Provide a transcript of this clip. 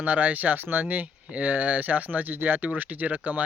आहे. शासनाची जी अतिवृष्टीची रक्कम आहे.